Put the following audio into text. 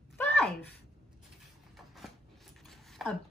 5. A